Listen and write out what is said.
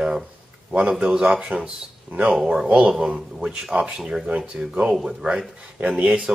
One of those options, no, or all of them, which option you're going to go with, right? And the